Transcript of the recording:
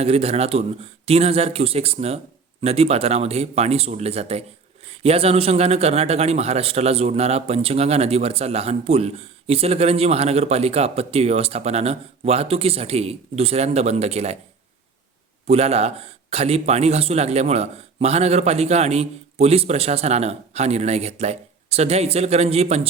नगरी धरणातून 3000 क्युसेक्सनं नदीपात्रामध्ये पाणी सोडले जात आहे. याच अनुषंगानं कर्नाटक आणि महाराष्ट्राला जोडणारा पंचगंगा नदीवरचा लहान पूल इचलकरंजी महानगरपालिका आपत्ती व्यवस्थापनानं वाहतुकीसाठी दुसऱ्यांदा बंद केला आहे. पुलाला खाली पाणी घासू लागल्यामुळं महानगरपालिका आणि पोलीस प्रशासनानं हा निर्णय घेतलाय. सध्या इचलकरंजी पंच.